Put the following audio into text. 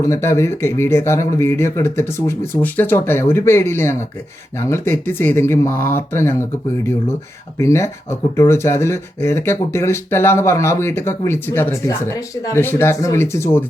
കൊടുത്തിട്ട് അവർ വീഡിയോക്കാരനെ കൂടെ വീഡിയോ ഒക്കെ എടുത്തിട്ട് സൂക്ഷിച്ചോട്ടെ. ഒരു പേടിയില്ല ഞങ്ങൾക്ക്. ഞങ്ങൾ തെറ്റ് ചെയ്തെങ്കിൽ മാത്രമേ ഞങ്ങൾക്ക് പേടിയുള്ളൂ. പിന്നെ കുട്ടിയോട് ചോദിച്ചാൽ അതിൽ ഏതൊക്കെ കുട്ടികൾ ഇഷ്ടമല്ല എന്ന് പറഞ്ഞു ആ വീട്ടിലേക്കൊക്കെ വിളിച്ചിട്ട് അത്ര ടീച്ചർ രക്ഷിതാക്കളെ വിളിച്ച് ചോദിച്ചു.